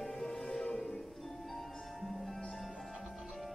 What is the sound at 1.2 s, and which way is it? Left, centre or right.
Music, centre.